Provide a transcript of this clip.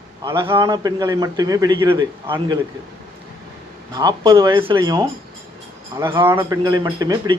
அழகான பெண்களை மட்டுமே பிடிக்கிறது ஆண்களுக்கு. 40 வயசுலையும் அழகான பெண்களை மட்டுமே.